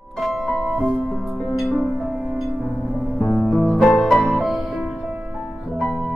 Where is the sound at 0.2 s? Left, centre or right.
Centre.